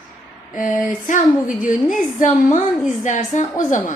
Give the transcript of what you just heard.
Sen bu videoyu ne zaman izlersen o zaman.